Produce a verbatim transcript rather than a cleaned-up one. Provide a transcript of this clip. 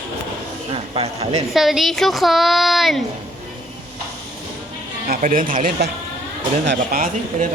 อ่ะไปถ่ายเล่น สวัสดีทุกคน อ่ะไปเดินถ่ายเล่นไป ไปเดินถ่ายป๊าป๊าสิไปเดิน